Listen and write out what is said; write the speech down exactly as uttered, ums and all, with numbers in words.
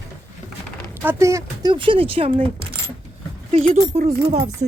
А ти? Ти взагалі нечемний. Ти їду порозливався.